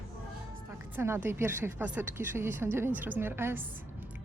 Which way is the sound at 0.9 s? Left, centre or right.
Centre.